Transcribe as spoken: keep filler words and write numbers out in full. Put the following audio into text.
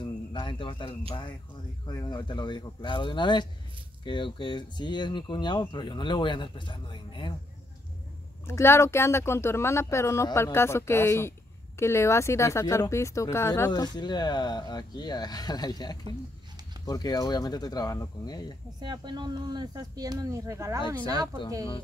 La gente va a estar, vaya, joder, joder, ahorita lo dijo claro de una vez, que, que sí es mi cuñado, pero yo no le voy a andar prestando dinero. Claro que anda con tu hermana, pero no es para el caso que, que le vas a ir a sacar pisto cada rato. Prefiero decirle a, aquí a, a la Jacqueline, porque obviamente estoy trabajando con ella. O sea, pues no, no me estás pidiendo ni regalado ni nada, porque no.